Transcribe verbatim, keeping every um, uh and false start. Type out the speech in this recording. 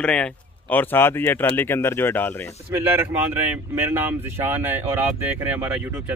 रहे हैं और साथ ये ट्राली के अंदर जो है डाल रहे हैं। बिस्मिल्लाहिर्रहमानिर्रहीम, मेरा नाम ज़ीशान है और आप देख रहे हैं हमारा यूट्यूब चैनल।